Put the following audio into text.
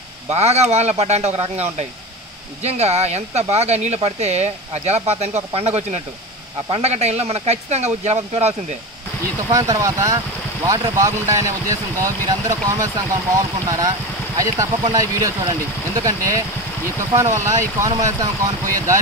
బాగా వానలు పడ్డా అంటే ఒక రకంగా ఉంటాయి. నిజంగా ఎంత బాగా నీళ్లు పడితే ఆ జలపాతానికి ఒక పండగ వచ్చినట్టు. ఆ పండగ టైంలో మనం ఖచ్చితంగా జలపాతం చూడాల్సిందే. ఈ తుఫాన్ తర్వాత వాటర్ బాగుంటాయనే ఉద్దేశంతో మీరందరూ కోనమల్లేశ్వర కోన పోవాలనుకుంటున్నారా? అయితే తప్పకుండా ఈ వీడియో చూడండి. ఎందుకంటే ఈ తుఫాన్ వల్ల ఈ కోనమల్లేశ్వరం కోన పోయే దారి.